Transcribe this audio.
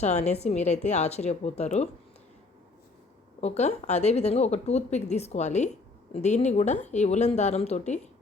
అనేసి మీరైతే ఆశ్చర్యపోతారు. అదేవిధంగా ఒక టూత్ పిక్ తీసుకోవాలి. దీన్ని కూడా ఈ ఉలన్ దారంతో.